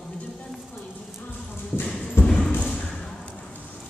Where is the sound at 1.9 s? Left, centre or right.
Left.